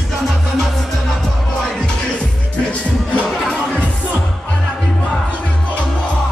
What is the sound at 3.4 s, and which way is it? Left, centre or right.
Music, centre.